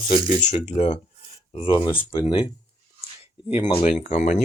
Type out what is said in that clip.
Це більше для зони спини. І маленька.